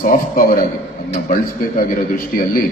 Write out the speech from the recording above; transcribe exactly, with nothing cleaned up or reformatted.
Soft power ಆಗಿ ಅದನ್ನ ಬಳಸಬೇಕಾಗಿರೋ ದೃಷ್ಟಿಯಲ್ಲಿ.